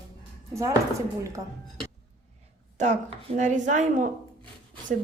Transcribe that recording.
Зараз цибулька. Так, нарізаємо.